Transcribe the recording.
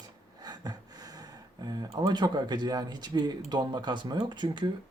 Ama çok akıcı yani, hiçbir donma kasma yok. Çünkü